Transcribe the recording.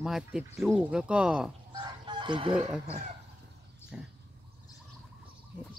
มาติดลูกแล้วก็ จะเยอะอะค่ะ